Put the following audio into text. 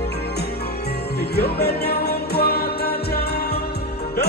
Tình yêu bên nhau hôm qua ta trao.